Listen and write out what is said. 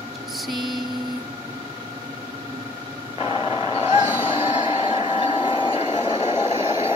Sí.